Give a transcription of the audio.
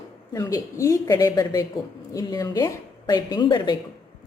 ನಮಗೆ ಈ ಕಡೆ ಬರಬೇಕು, ಇಲ್ಲಿ ನಮಗೆ ಪೈಪಿಂಗ್ ಬರಬೇಕು.